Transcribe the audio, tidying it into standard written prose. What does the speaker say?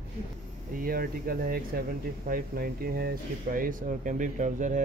ये आर्टिकल है एक 7590 है इसकी प्राइस और कैम्ब्रिक ट्राउज़र है।